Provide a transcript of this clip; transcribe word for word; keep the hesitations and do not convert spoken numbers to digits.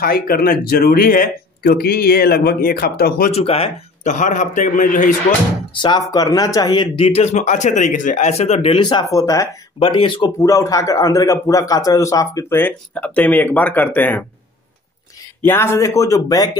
करना जरूरी है, क्योंकि ये लगभग एक हफ्ता हो चुका है, तो हर हफ्ते में जो है इसको साफ करना चाहिए डिटेल्स में अच्छे तरीके से। ऐसे तो डेली साफ होता है, बट ये इसको पूरा उठाकर अंदर का पूरा कचरा जो साफ करते हैं हफ्ते में एक बार करते हैं। यहाँ से देखो जो बैक।